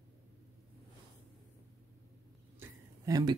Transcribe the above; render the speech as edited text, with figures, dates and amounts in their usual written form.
And